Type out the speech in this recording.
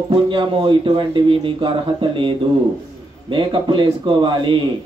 పుణ్యము ఇటువంటివి మీకు అర్హత లేదు. మేకప్లు వేసుకోవాలి.